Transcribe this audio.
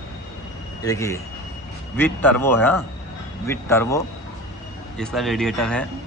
देखिए with turbo है, हाँ विद टर्बो इसका रेडिएटर है।